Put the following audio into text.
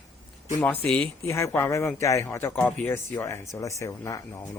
คุณหมอศรีที่ให้ความไว้วางใจหจก PSCO and Solar Cell ณหนอง